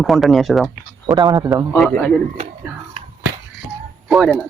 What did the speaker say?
ফোনটা নিয়ে এসে দাও, ওটা আমার হাতে দাও। করে না।